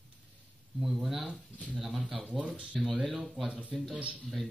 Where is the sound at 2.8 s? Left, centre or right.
Centre.